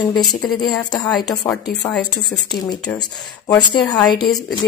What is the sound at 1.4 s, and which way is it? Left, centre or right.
Speech, centre.